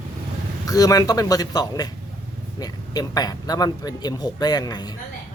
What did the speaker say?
คือมันต้องเป็นเบอร์ 12เดเนี่ย M8 แล้วมันเป็น M6 ได้ยังไง